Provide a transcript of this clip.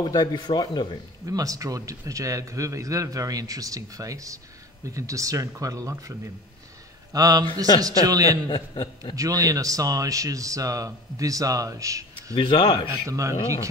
Would they be frightened of him? We must draw J. Edgar Hoover. He's got a very interesting face. We can discern quite a lot from him. This is Julian Assange's visage. Visage. At the moment.